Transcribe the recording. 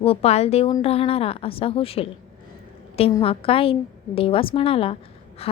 व पाल देऊन राहणारा असा होशील. तेव्हा काईन देवास म्हणाला.